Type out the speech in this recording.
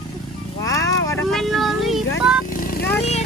Wow, ada Permen kartu juga di lollipop. sini, guys.